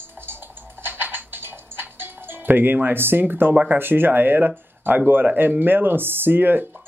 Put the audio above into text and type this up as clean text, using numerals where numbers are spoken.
Peguei mais 5, então o abacaxi já era. Agora é melancia.